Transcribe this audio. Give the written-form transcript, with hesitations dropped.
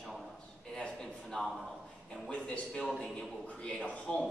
Shown us. It has been phenomenal. And with this building, it will create a home.